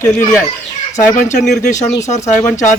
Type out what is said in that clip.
केलेली आहे. साहेबांच्या निर्देशानुसार, साहेबांच्या.